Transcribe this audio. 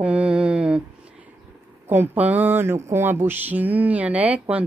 Com pano, com a buchinha, né?